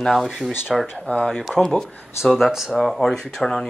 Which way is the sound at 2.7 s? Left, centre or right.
Centre.